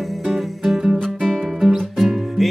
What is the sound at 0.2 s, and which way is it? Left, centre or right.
Music, centre.